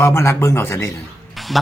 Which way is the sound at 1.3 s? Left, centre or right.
Centre.